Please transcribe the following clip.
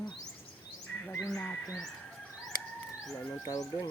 Lagyan natin. Wala nang tawag doon.